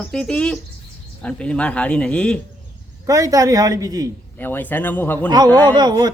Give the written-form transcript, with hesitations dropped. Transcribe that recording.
આવતી હતી અને પેલી માર હાડી નહીં. કઈ તારી હાળી બીજી? લે વૈસાને હું હગું નહીં આ ઓ હવે ઓ.